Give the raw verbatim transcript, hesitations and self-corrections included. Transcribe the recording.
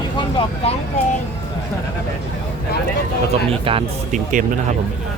คนบอกกองโกง แล้วก็มีการ stream เกมด้วยนะครับผม